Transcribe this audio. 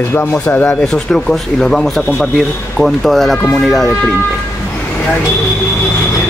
Les vamos a dar esos trucos y los vamos a compartir con toda la comunidad de Printec.